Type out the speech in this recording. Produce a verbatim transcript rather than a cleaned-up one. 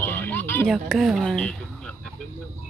Do cơ mà.